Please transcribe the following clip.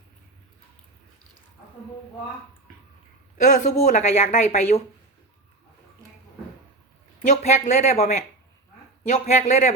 เอาสบู่บ่ เออสบู่แล้วก็อยากได้ไปอยู่ ยกแพ็คเลยได้บ่แม่ ยกแพ็คเลยได้